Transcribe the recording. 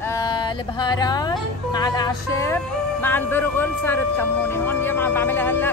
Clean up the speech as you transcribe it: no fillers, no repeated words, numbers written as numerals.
البهارات مع الأعشاب مع البرغل صارت كمونة. هون اليوم عم بعملها هلا.